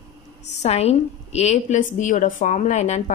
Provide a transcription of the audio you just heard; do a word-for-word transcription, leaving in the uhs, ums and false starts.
Sin A plus பியோட formula என்னன்னு.